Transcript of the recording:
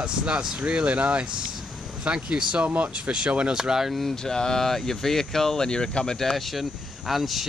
That's really nice. Thank you so much for showing us round your vehicle and your accommodation and